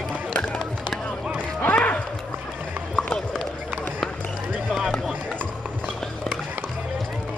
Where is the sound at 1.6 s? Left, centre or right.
Left.